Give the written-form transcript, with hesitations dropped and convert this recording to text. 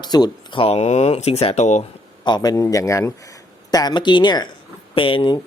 สูตรของซินแสโต ออกเป็นอย่างนั้น แต่เมื่อกี้เนี่ยเป็น